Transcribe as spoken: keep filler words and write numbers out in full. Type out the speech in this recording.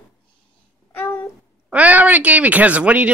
Um. I already gave you kisses. What are you doing?